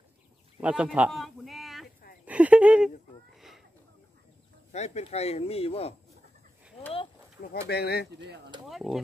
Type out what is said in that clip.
ມາສຳພາດ. ໃຊ້ເປັນໄຂ່ເຫັນມີຢູ່ບໍ່? ມາຂໍແບ່ງແດ່. ໂອ້